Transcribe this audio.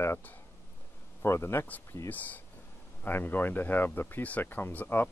That for the next piece, I'm going to have the piece that comes up.